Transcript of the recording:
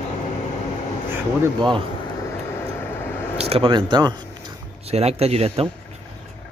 Show de bola. Escapamentão, ó. Será que tá diretão?